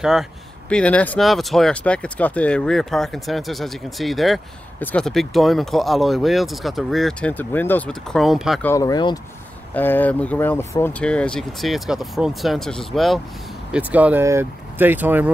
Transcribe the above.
Car. Being an SNAV, it's higher spec. It's got the rear parking sensors, as you can see there. It's got the big diamond cut alloy wheels. It's got the rear tinted windows with the chrome pack all around. We go around the front here, as you can see, it's got the front sensors as well. It's got a daytime